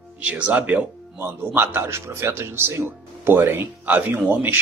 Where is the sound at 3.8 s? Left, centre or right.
Right.